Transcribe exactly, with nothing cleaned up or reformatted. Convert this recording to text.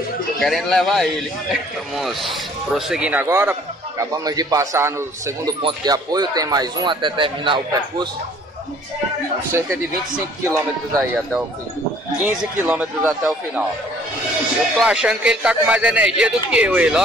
Tô querendo levar ele. Estamos prosseguindo agora. Acabamos de passar no segundo ponto de apoio. Tem mais um até terminar o percurso. São cerca de vinte e cinco quilômetros aí até o fim. quinze quilômetros até o final. Eu tô achando que ele tá com mais energia do que eu, ele, ó.